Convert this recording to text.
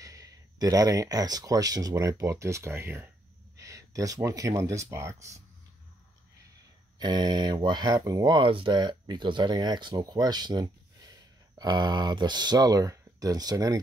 That I didn't ask questions when I bought this guy here. This one came on this box. And what happened was that because I didn't ask no question, the seller didn't send anything.